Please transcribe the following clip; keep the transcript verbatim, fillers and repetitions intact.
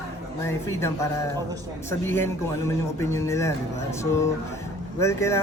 May freedom para sabihin kung ano man yung opinion nila, di ba? So, well, kailangan.